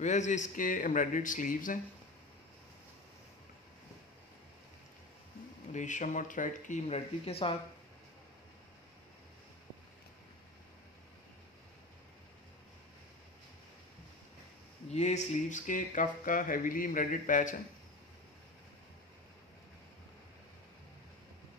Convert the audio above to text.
Wears इसके embroidered sleeves हैं रेशम और थ्रेड की एम्ब्रॉयडरी के साथ। ये स्लीव्स के कफ का heavily embroidered patch है।